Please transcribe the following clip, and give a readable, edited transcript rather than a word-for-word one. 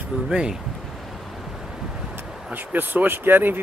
Tudo bem? As pessoas querem